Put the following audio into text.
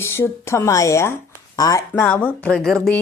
വിശുദ്ധമായ ആത്മാവ് പ്രകൃതി.